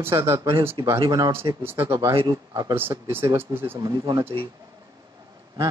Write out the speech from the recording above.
तात्पर्य है उसकी बाहरी बनावट से। पुस्तक का बाहरी रूप आकर्षक विषय वस्तु से संबंधित होना चाहिए।